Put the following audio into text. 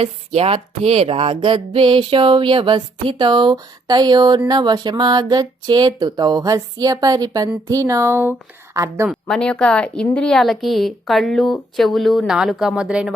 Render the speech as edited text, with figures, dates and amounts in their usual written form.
యస్యార్థే రాగద్వేషౌ వ్యవస్థితౌ తయోర్న వశమాగచ్చేతు తౌహస్య పరిపంథినౌ. అర్థం, మన యొక్క ఇంద్రియాలకి కళ్ళు, చెవులు, నాలుక మొదలైన.